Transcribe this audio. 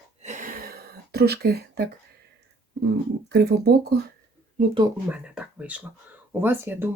Трошки так кривобоко, ну то у мене так вийшло. У вас, я думаю,